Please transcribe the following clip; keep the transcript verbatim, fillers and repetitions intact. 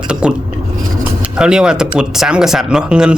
ตะกรุด เขาเรียกว่าตะกรุดสามกษัตริย์เนาะเงิน